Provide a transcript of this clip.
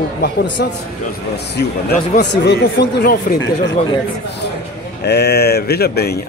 Marconi Santos? Josivan Silva, né? Josivan Silva, eu confundo com o João Alfredo, que é Josivan Guedes. Veja bem,